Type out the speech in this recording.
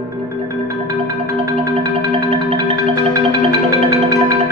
(no speech)